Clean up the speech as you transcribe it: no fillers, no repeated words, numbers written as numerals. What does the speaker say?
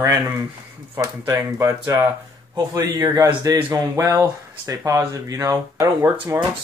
Random fucking thing, but hopefully your guys' day is going well. Stay positive, you know. I don't work tomorrow.